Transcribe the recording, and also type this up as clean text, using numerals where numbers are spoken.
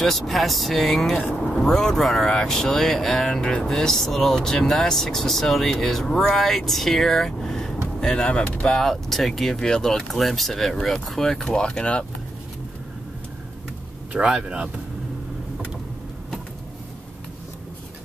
Just passing Roadrunner actually, and this little gymnastics facility is right here, and I'm about to give you a little glimpse of it real quick, walking up, driving up.